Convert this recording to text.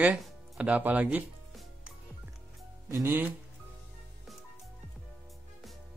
Oke, ada apa lagi? Ini.